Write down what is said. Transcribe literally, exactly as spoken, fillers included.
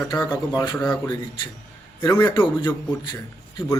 টাকা, কাউকে বারোশো টাকা করে নিচ্ছেন, এরকমই একটা অভিযোগ করছে, কি বলবেন?